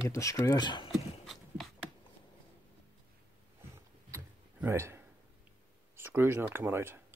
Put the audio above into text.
Get the screw out. Right, screw's not coming out.